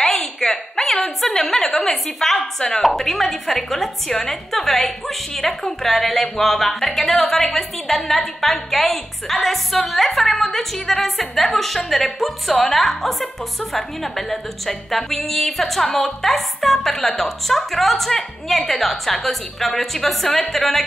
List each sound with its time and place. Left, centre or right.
0.0 s a woman's voice: centre